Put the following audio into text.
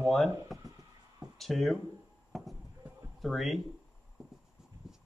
1, 2, 3.